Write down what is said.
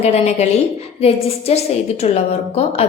സംഘടനകളിൽ രജിസ്റ്റർ ചെയ്തിട്ടുള്ളവർക്കോ.